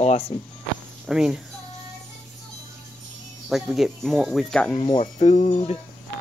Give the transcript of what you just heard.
Awesome. I mean, like, we've gotten more food.